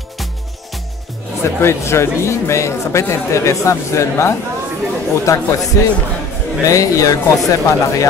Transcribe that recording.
Ça peut être joli, mais ça peut être intéressant visuellement, autant que possible, mais il y a un concept en arrière.